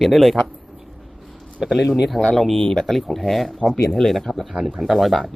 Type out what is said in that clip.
ปลี่ยนได้เลยครับ แบตเตอรี่รุ่นนี้ทางร้านเรามีแบตเตอรี่ของแท้พร้อมเปลี่ยนให้เลยนะครับราคา 1,900 บาท